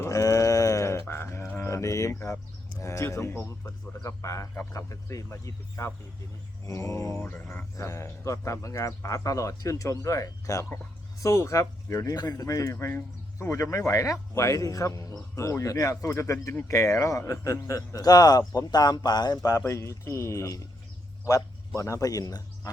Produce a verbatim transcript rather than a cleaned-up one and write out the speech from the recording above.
เออ ป๋า วันนี้ ครับ ชื่อสมพงษ์ผลสุดนะครับป๋า ครับผม ขับแท็กซี่มา ยี่สิบเก้า ปีปีนี้ โอ้เลยฮะ ครับ ก็ตามผลงานป๋าตลอดชื่นชมด้วย ครับ สู้ครับ เดี๋ยวนี้ไม่ไม่ไม่สู้จนไม่ไหวแล้ว ไหวดีครับ สู้อยู่เนี่ย สู้จนจนแก่แล้วอะ ก็ผมตามป๋าป๋าไปที่วัดบ่อน้ำพระอินทร์นะ